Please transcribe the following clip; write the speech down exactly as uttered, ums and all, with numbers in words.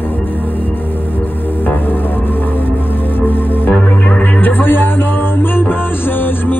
Yo he fallado mil veces.